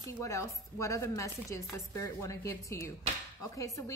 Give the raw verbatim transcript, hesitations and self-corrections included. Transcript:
See what else, what other messages the spirit want to give to you. Okay, so we